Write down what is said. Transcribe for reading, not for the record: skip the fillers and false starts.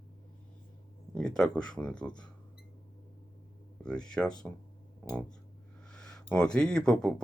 І також вони тут вже з часом. От. От, і